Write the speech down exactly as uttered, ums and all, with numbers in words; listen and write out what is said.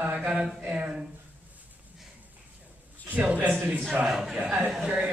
Uh, got up and killed it. Destiny's Child, yeah. Uh, very.